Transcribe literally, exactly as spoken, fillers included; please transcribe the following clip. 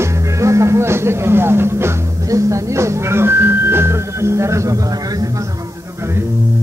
Yo tampoco creer que él salió. Perdón. Yo creo que fue Estas son cosas que a veces pasan cuando se toca bien.